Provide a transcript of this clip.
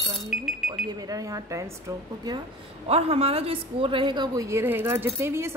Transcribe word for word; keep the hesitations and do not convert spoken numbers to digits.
कर रही हूँ और ये मेरा यहाँ टाइम स्टॉप हो गया। और हमारा जो स्कोर रहेगा वो ये रहेगा, जितने भी ये।